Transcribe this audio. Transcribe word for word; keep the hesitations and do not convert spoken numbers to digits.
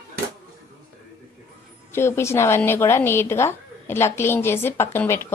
చూపించినవన్నీ కూడా నీట్గా ఇలా క్లీన్ చేసి పక్కన పెట్టుకో.